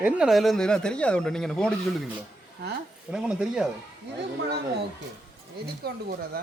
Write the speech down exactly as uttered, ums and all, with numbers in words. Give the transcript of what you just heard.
என்னடா இதுல இருந்து என்ன தெரியாது ஒன்று? நீங்கள் ஃபோன் அடிச்சு சொல்லுவீங்களோ? ஆ? எனக்கு ஒன்றும் தெரியாது. இது பழம் ஓகே, எலி கொண்டு போறதா?